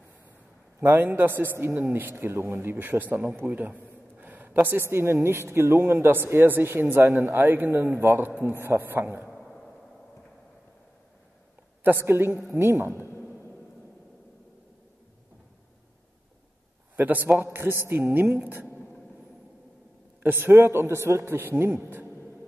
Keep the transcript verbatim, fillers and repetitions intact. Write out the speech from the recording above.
Nein, das ist ihnen nicht gelungen, liebe Schwestern und Brüder. Das ist ihnen nicht gelungen, dass er sich in seinen eigenen Worten verfange. Das gelingt niemandem. Wer das Wort Christi nimmt, es hört und es wirklich nimmt,